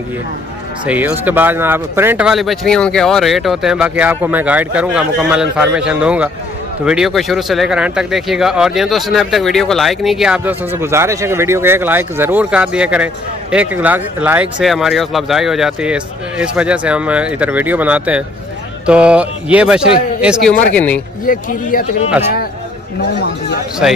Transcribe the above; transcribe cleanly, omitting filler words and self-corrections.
है, सही है। उसके बाद ना आप प्रिंट वाली बछड़ी उनके और रेट होते हैं, बाकी आपको मैं गाइड करूंगा, मुकम्मल इन्फॉर्मेशन दूंगा। तो वीडियो को शुरू से लेकर एंड तक देखिएगा। और जिन दोस्तों ने अभी तक वीडियो को लाइक नहीं किया, आप दोस्तों से गुजारिश है कि वीडियो को एक लाइक ज़रूर कर दिया करें। एक लाइक से हमारी हौसला अफजाई हो जाती है, इस वजह से हम इधर वीडियो बनाते हैं। तो ये बछड़ी, इसकी उम्र कितनी? ये खीरी है, तकरीबन 9 माह की है। सही।